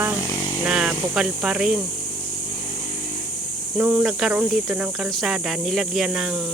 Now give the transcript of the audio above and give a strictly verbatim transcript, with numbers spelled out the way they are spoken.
Na bukal pa rin. Nung nagkaroon dito ng kalsada, nilagyan ng